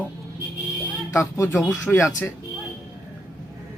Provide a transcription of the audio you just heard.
তাৎপর্য অবশ্যই আছে।